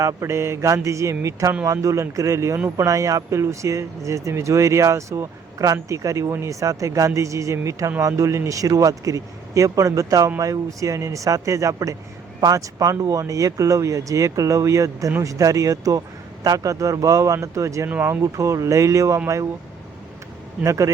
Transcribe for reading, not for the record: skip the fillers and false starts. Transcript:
આપણે ગાંધીજીએ મીઠાનું આંદોલન કરેલું એનું પણ અહીંયા આપેલું છે, જે તમે જોઈ રહ્યા છો. ક્રાંતિકારીઓની સાથે ગાંધીજી જે મીઠાનું આંદોલનની શરૂઆત કરી એ પણ બતાવવામાં આવ્યું છે. અને એની સાથે જ આપણે પાંચ પાંડવો અને એકલવ્ય, જે એકલવ્ય ધનુષધારી હતો, તાકાતવર બળવાન હતો, જેનો અંગૂઠો લઈ લેવામાં આવ્યો, નકર.